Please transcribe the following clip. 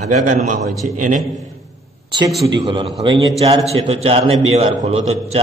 ભાગાકારમાં હોય છે એને છેક સુધી ખોલવાનો. હવે અહીંયા 4 છે તો 4ને બે વાર ખોલો તો.